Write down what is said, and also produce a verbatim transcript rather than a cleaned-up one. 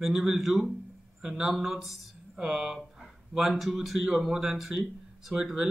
When you will do uh, num nodes uh, one, two, three or more than three, so it will.